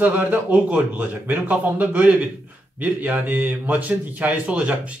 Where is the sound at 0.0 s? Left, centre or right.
Right.